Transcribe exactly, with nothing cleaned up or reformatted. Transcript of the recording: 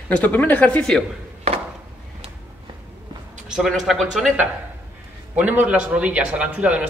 Nuestro primer ejercicio, sobre nuestra colchoneta, ponemos las rodillas a la anchura de nuestra